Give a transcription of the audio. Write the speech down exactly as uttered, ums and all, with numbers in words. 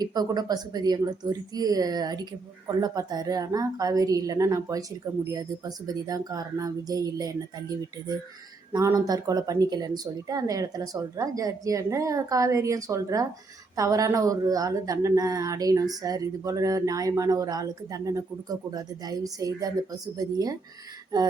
இப்போ கூட பசுபதி எங்களை துரத்தி அடிக்க கொல்ல பார்த்தாரு. ஆனால் காவேரி இல்லைன்னா நான் பொழைச்சிருக்க முடியாது. பசுபதி தான் காரணம், விஜய் இல்லை என்னை தள்ளி விட்டது, நானும் தற்கொலை பண்ணிக்கலைன்னு சொல்லிட்டு அந்த இடத்துல சொல்கிறா. ஜட்ஜி அந்த காவேரியும் சொல்கிறா, தவறான ஒரு ஆள் தண்டனை அடையணும் சார், இது போல் நியாயமான ஒரு ஆளுக்கு தண்டனை கொடுக்கக்கூடாது, தயவு செய்து அந்த பசுபதியை.